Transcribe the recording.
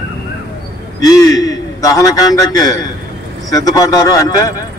ఈ దహనకాండకి సిద్ధపడ్డారు. అంటే